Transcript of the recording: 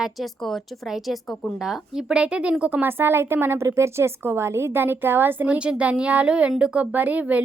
Add చేసుకోవచ్చు fry చేసుకోకుండా. ఇప్పుడైతే దీనికి ఒక మసాలా అయితే మనం ప్రిపేర్ చేసుకోవాలి. దానికి కావాల్సిన కొంచెం ధనియాలు, ఎండు కొబ్బరి,